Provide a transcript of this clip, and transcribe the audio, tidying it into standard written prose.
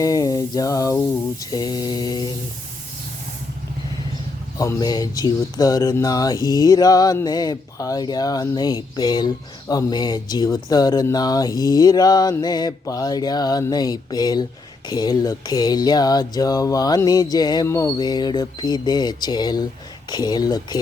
જાવું છે. અમે જીવતરના હીરાને પાડ્યા નહીં પેલ, અમે જીવતરના હીરાને પાડ્યા નહીં પેલ. ખેલ ખેલ્યા જવાની જેમ વેડફી દે છેલ, ખેલ.